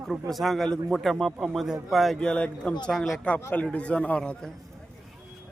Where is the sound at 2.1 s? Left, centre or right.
Centre.